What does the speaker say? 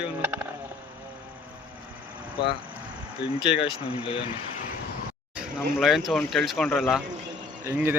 ಪಾ ಬೆಂಕಿ ಗೈಸ್ ನಮ್ಮ ಲಯನ್. ನಮ್ಮ ಲಯನ್ ಸೌಂಡ್ ಕೇಳಿಸ್ಕೊಂಡ್ರಲ್ಲ, ಹೆಂಗಿದೆ?